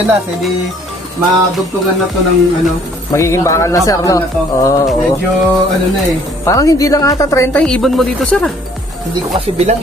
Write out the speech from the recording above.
Na, edi madugtungan na to ng ano. Magiging bakal na, sir, no? Na to. Oo. Medyo ano na eh. Parang hindi lang ata 30 yung ibon mo dito, sir, ah. Hindi ko kasi bilang.